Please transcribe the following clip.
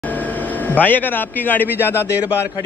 भाई अगर आपकी गाड़ी भी ज़्यादा देर बाहर खड़ी।